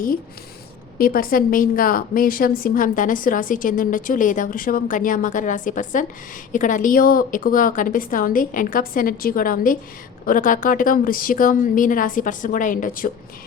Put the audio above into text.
మీ person మెయిన్గా మేషం, సింహం, ధనస్సు రాశి చెంది ఉండొచ్చు, లేదా వృషభం, కన్యా, మకర రాశి పర్సన్. ఇక్కడ లియో ఎక్కువగా కనిపిస్తూ ఉంది and cups energy కూడా ఉంది. కర్కాటకం, వృశ్చికం, మీన రాశి పర్సన్ కూడా ఉండొచ్చు.